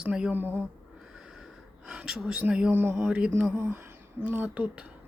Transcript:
Знайомого, чогось знайомого, рідного. Ну, а тут.